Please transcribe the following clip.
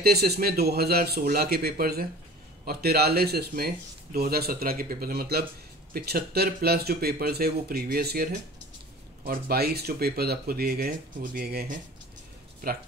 35 इसमें 2016 के पेपर्स हैं और 43 इसमें 2017 के पेपर्स हैं। मतलब 75 प्लस जो पेपर्स है वो प्रीवियस ईयर है और 22 जो पेपर्स आपको दिए गए हैं वो दिए गए हैं।